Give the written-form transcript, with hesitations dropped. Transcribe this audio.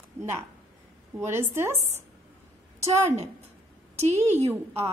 Now, what is this? Turnip. T-U-R-N-I-P.